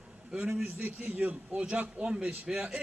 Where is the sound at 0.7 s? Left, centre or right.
Right.